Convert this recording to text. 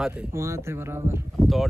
थे। वहाँ थे बराबर। तो और।